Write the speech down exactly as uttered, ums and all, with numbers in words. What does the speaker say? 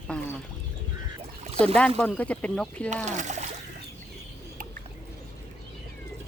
ป่า ส่วนด้านบนก็จะเป็นนกพิราบ